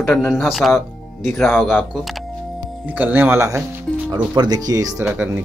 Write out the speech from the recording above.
छोटा नन्हा सा दिख रहा होगा आपको, निकलने वाला है। और ऊपर देखिए इस तरह का।